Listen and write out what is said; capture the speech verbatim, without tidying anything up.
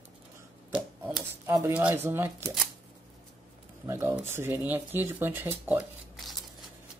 Então, vamos abrir mais uma aqui, ó. Pegar a sujeirinha aqui, depois a gente recolhe.